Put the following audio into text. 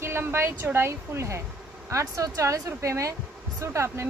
की लंबाई चौड़ाई फुल है। 840 रुपये में सूट आपने।